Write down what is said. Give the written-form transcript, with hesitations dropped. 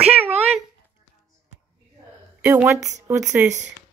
Can't run. Ew, what's this?